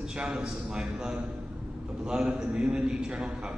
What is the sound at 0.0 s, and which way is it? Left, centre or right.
A man's voice, centre.